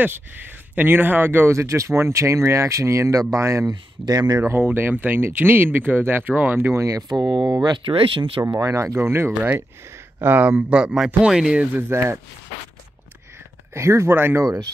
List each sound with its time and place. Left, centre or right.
0.0 s speech: right
4.0 s speech: right
4.4 s speech: right
6.8 s speech: right
7.1 s speech: right
8.5 s speech: right
8.8 s speech: right; by 11.6 s centre
11.7 s speech: right
13.7 s speech: right